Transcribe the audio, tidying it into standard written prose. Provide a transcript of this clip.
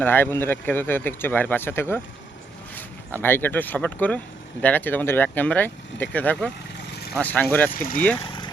High বন্ধুরা, কে থেকে দেখছো ভাইয়ের পাশে থেকো আর ভাইকে একটু সাপোর্ট করো। দেখাচ্ছি তোমাদের ব্যাক ক্যামেরায়, দেখতে থাকো। আমার সাঙ্গরে আজকে বিয়ে।